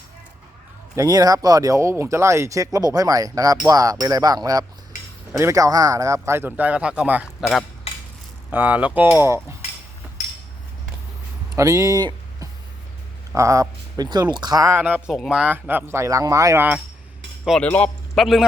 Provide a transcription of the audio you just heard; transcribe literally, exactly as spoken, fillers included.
อย่างนี้นะครับก็เดี๋ยวผมจะไล่เช็คระบบให้ใหม่นะครับ ว่าเป็นอะไรบ้างนะครับ อันนี้เป็น เก้าสิบห้า นะครับ ใครสนใจก็ทักเข้ามานะครับ อ่าแล้วก็ อันนี้ อ่าเป็นเครื่องลูกค้านะครับ ส่งมานะครับ ใส่ลังไม้มา ก็เดี๋ยวรอบแป๊บนึงนะ